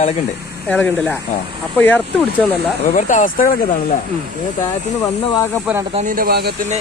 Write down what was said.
ഇളകുണ്ടല്ലേ? അപ്പൊ എർത്ത് പിടിച്ചോന്നല്ല. ഇവിടുത്തെ അവസ്ഥകളൊക്കെ ഇതാണല്ലേ. പിന്നെ താഴത്തുനിന്ന് വന്ന ഭാഗം ഇപ്പൊ രണ്ടത്താണിന്റെ ഭാഗത്തിന്.